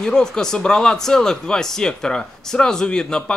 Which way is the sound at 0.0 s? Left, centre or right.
Centre.